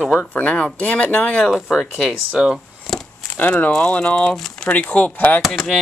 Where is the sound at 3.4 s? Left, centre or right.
Left.